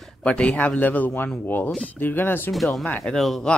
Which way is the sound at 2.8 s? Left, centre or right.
Left.